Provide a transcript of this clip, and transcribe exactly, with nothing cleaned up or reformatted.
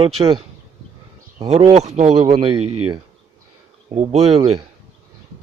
Короче, грохнули вони її, убили.